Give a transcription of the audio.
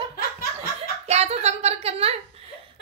कैसे संपर्क करना है?